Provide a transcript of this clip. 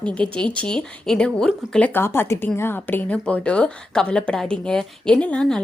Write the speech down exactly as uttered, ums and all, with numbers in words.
நீங்கள் ஜெயிச்சு இந்த ஊர் மக்களை காப்பாற்றிட்டீங்க அப்படின்னு போதும், கவலைப்படாதீங்க, என்னெல்லாம்.